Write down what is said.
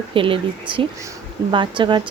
ফেলে দিচ্ছি। বাচ্চা কাচ্চা।